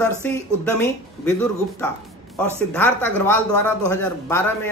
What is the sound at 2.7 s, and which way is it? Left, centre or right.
Speech, centre.